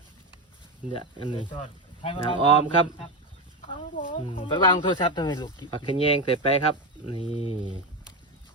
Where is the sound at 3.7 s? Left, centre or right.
Left.